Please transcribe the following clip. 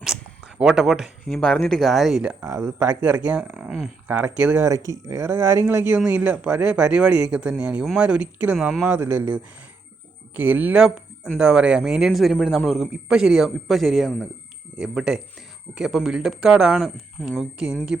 പോട്ടെ പോട്ടെ, ഇനി പറഞ്ഞിട്ട് കാര്യമില്ല. അത് പാക്ക് കറക്കിയത് കറക്കി, വേറെ കാര്യങ്ങളൊക്കെ ഒന്നും ഇല്ല. പഴയ പരിപാടിയൊക്കെ തന്നെയാണ്. ഇവന്മാരൊരിക്കലും നന്നാകത്തില്ലല്ലോ. എല്ലാ എന്താ പറയുക, മെയിന്റെനൻസ് വരുമ്പോഴും നമ്മൾ ഓർക്കും ഇപ്പം ശരിയാവും ഇപ്പം ശരിയാവും എന്നത്. എവിടെ? ഓക്കെ, അപ്പം ബിൽഡപ്പ് കാർഡാണ്. ഓക്കെ, എനിക്ക്.